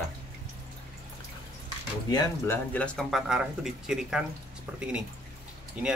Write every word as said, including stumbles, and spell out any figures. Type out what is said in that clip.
Kemudian belahan jelas keempat arah itu dicirikan seperti ini. Ini.